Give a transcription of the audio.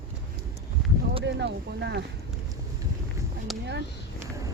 겨울에나 오거나 아니면.